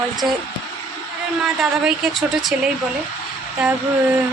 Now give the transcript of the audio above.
বলছে মা দাদাভাইকে ছোটো ছেলেই বলে। তা।